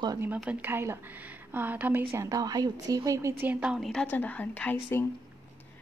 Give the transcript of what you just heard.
果你们分开了，他没想到还有机会会见到你，他真的很开心。